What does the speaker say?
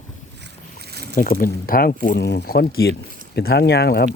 นั่นก็เป็นทางปูนคอนกรีตเป็นทางยางแหละครับ